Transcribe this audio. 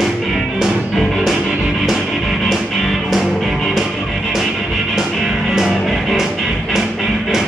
(no speech)